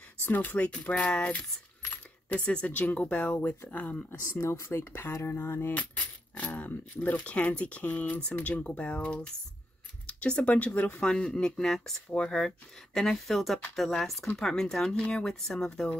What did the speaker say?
Snowflake brads. This is a jingle bell with a snowflake pattern on it. Little candy cane, some jingle bells. Just a bunch of little fun knickknacks for her. Then I filled up the last compartment down here with some of those.